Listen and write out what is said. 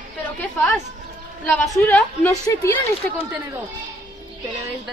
Però què fas? La basura no se tira en este contenedor. Pero es.